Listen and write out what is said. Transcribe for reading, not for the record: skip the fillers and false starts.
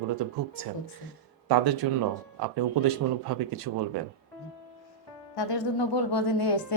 গুলোতে ভুগছেন, তাদের জন্য আপনি উপদেশমূলকভাবে কিছু বলবেন? তাদের জন্য বলবো যে নিয়ে এসে।